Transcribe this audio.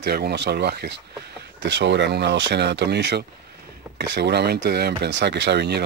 Algunos salvajes te sobran una docena de tornillos que seguramente deben pensar que ya vinieron.